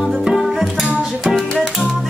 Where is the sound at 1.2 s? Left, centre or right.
Centre.